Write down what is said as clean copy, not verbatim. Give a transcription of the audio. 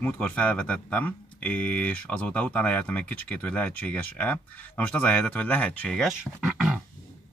Múltkor felvetettem, és azóta utána jártam egy kicsikét, hogy lehetséges-e. Na most az a helyzet, hogy lehetséges.